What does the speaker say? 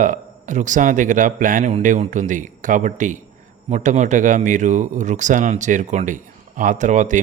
రుక్సానా దగ్గర ప్లాన్ ఉండే ఉంటుంది. కాబట్టి మొట్టమొదటగా మీరు రుక్సానాను చేరుకోండి. ఆ తర్వాత.